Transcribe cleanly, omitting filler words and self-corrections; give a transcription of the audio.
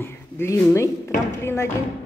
Длинный трамплин один.